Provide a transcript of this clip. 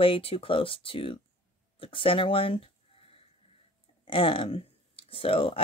Way too close to the center one. So